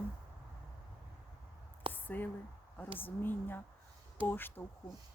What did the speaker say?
Сили, розуміння, поштовху.